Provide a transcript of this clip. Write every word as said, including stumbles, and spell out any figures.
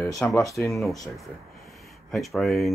sandblasting, also for paint spraying.